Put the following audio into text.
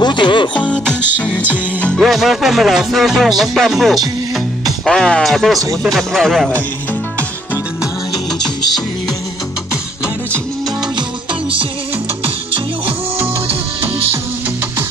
蝴蝶，有我们凤美老师跟我们干部，哇，这个湖真的漂亮哎。